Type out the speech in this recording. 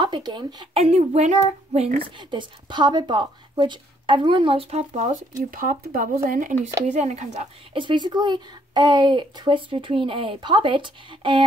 Pop It game, and the winner wins this Poppit ball, which everyone loves pop balls. You pop the bubbles in and you squeeze it and it comes out. It's basically a twist between a Poppit and